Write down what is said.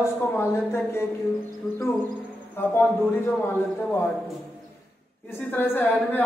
उसको मान लेते हैं KQ2 upon दूरी जो मान लेते हैं वो R2। इसी तरह से N में।